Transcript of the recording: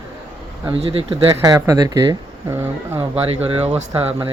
আমি যদি একটু দেখাই আপনাদেরকে বাড়িঘরের অবস্থা, মানে।